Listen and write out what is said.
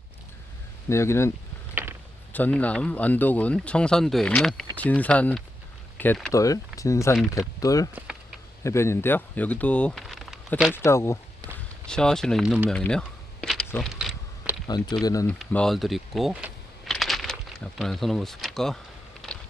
네, 여기는 전남 완도군 청산도에 있는 진산 갯돌 해변인데요. 여기도 화장실하고 샤워실은 있는 모양이네요. 그래서 안쪽에는 마을들이 있고 약간의 소나무 숲과.